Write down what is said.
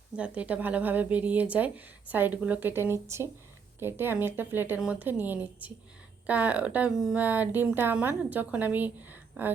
যাতে এটা ভালোভাবে বেরিয়ে যায়। সাইডগুলো কেটে নিচ্ছি, কেটে আমি একটা প্লেটের মধ্যে নিয়ে নিচ্ছি। ওটা ডিমটা আমার যখন আমি